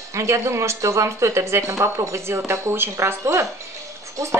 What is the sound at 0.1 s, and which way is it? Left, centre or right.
Speech, right.